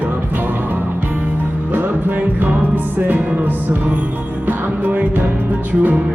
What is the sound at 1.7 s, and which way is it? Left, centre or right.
Music, right.